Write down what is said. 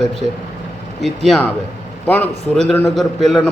સાહેબ છે, એ ત્યાં આવે. પણ સુરેન્દ્રનગર પહેલાં.